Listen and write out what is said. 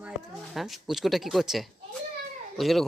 হ্যাঁ, পুচকুটা কি করছে? পুচকুটা।